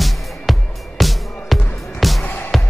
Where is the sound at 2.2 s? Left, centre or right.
Left.